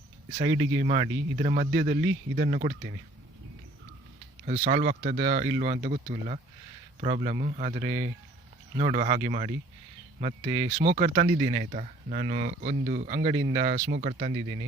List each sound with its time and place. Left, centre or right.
0.3 s speech: centre
4.4 s speech: centre